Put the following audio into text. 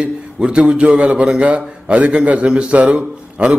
వృత్తి ఉద్యోగాల పరంగా అధికంగా శ్రమిస్తారు.